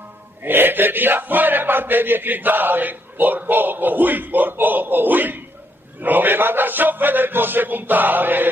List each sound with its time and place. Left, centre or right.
0.4 s speech: right